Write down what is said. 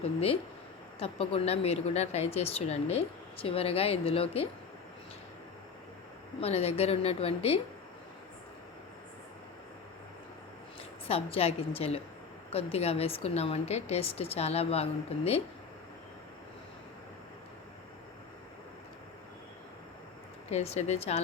ఉంటుంది. తప్పకుండా మీరు కూడా ట్రై చేసి చూడండి. చివరగా ఇందులోకి మన దగ్గర ఉన్నటువంటి సబ్జా గింజలు కొద్దిగా వేసుకున్నామంటే టేస్ట్ చాలా బాగుంటుంది. టేస్ట్ అయితే చాలా.